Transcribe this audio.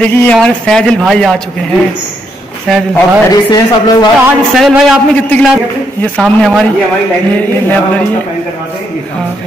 देखिए ये हमारे फैजल भाई आ चुके हैं। फैजल भाई सब लोग। आज फैजल भाई आपने कितनी क्लास? ये सामने हमारी ये लाइब्रेरी है। हाँ।